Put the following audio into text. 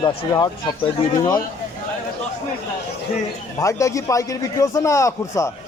দাশুড়িয়া হাট সপ্তাহে 2 দিন হয়। ভাইটা কি পাইকারি বিক্রি হচ্ছে না খুচরা?